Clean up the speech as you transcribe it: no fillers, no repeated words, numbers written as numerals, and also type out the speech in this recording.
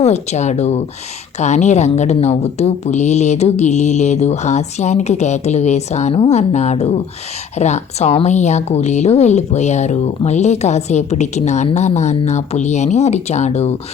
వచ్చాడు. కానీ రంగడు నవ్వుతూ పులి లేదు గిలి లేదు, హాస్యానికి కేకలు వేశాను అన్నాడు. సోమయ్య కూలీలు వెళ్ళిపోయారు. మళ్ళీ కాసేపటికి నాన్న నాన్న పులి అని అరిచాడు.